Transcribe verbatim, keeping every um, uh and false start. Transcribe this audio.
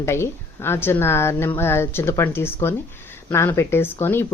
ఉంటాయి. ఆ చిన్న నిమ్మ చింతపండు తీసుకొని నానబెట్టేసుకొని. ఇప్పుడు.